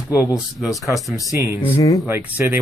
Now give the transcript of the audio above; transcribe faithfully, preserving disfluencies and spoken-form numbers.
Global, those custom scenes, Mm-hmm. like say they